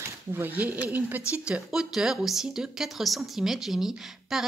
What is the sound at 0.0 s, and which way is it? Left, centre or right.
Speech, right.